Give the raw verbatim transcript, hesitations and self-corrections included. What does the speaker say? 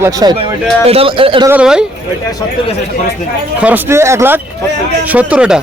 লাখ ষাট। এটা এটা কত ভাই? খরচ দিয়ে এক লাখ সত্তর এটা।